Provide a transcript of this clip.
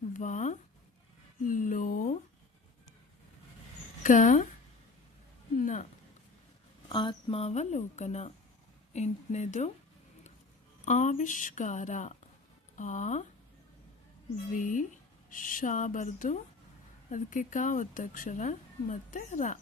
ವ ಲೋ ಕ ನ, ಆತ್ಮಾವಲೋಕನ. ಎಂಟನೇದು ಆವಿಷ್ಕಾರ. ಆ ವಿ ಶಾ ಬರೆದು ಅದಕ್ಕೆ ಕ ಒತ್ತಕ್ಷರ ಮತ್ತು ರ.